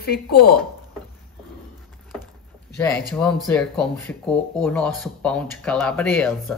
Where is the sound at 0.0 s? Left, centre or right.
Left.